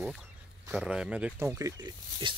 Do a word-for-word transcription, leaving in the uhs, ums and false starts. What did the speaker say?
वो कर रहा है। मैं देखता हूँ कि इस।